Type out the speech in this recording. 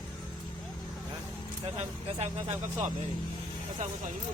นะ จะซ้ำกับสอบเลยนี่ จะซ้ำกับสอบญี่ปุ่น